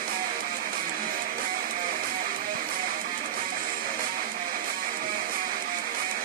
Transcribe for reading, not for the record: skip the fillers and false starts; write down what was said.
(no speech)